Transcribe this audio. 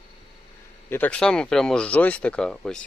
І так само прямо з джойстика, ось.